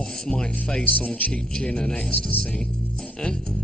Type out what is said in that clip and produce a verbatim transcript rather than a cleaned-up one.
Off my face on cheap gin and ecstasy. Eh?